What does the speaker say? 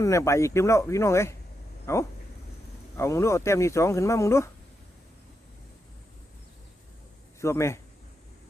เนี่ยไปอีกตึมแล้วพี่น้องเอ้ย เอา มึงดูเอาแต้มที่สองขึ้นมามึงดู สวบแม่